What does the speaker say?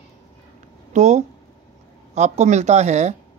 तो आपको मिलता है।